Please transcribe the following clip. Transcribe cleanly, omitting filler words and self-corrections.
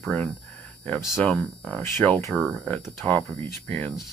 They have some shelter at the top of each pen.